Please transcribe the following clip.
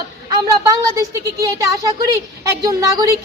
আমরা বাংলাদেশ থেকে কি এটা আশা করি একজন নাগরিক?